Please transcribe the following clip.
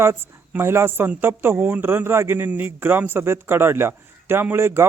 महिला संतप्त होऊन रणरागिणींनी ग्रामसभेत कडाडल्या. त्यामुळे गाव.